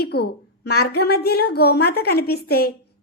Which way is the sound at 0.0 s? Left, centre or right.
Left.